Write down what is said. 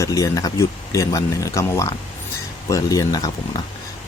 ดเรียนนะครับ หยุดเรียนวันหนึ่งแล้วก็เมื่อวาน เปิดเรียนนะครับผมนะ